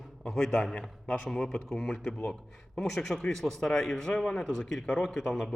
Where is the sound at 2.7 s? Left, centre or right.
Centre.